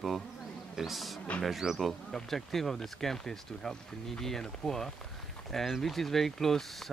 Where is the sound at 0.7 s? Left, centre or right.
Centre.